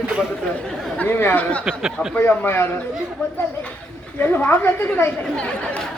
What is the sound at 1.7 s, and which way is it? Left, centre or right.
Speech, centre.